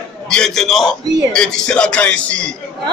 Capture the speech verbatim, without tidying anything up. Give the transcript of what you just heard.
Bien, non? Et tu seras quand ici?